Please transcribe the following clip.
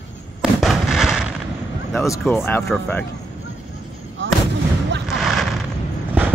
That was cool after effect. Oh, wow.